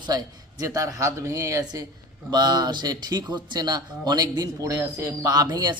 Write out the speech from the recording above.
যে তার হাত ভেঙে গেছে বা সে ঠিক হচ্ছে না, অনেক দিন পড়ে আছে, পা ভেঙে গেছে।